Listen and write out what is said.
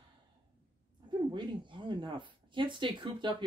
I've been waiting long enough. I can't stay cooped up here.